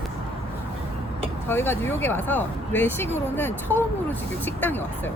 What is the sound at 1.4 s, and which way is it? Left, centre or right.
Speech, centre.